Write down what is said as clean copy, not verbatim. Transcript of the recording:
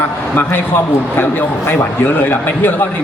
มาให้ข้อมูลการท่องเที่ยวของไต้หวันเยอะเลยล่ะไปเที่ยวแล้วก็รี